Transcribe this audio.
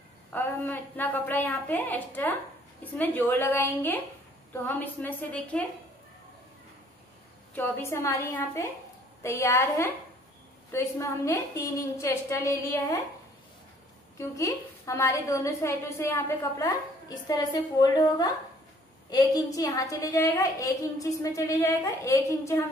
और हम इतना कपड़ा यहाँ पे एक्स्ट्रा इसमें जोड़ लगाएंगे। तो हम इसमें से देखिए 24 हमारी यहाँ पे तैयार है। तो इसमें हमने 3 इंच एक्स्ट्रा ले लिया है, क्योंकि हमारे दोनों साइडों से यहाँ पे कपड़ा इस तरह से फोल्ड होगा। 1 इंच यहाँ चले जाएगा, 1 इंच इसमें चले जाएगा, 1 इंच हम।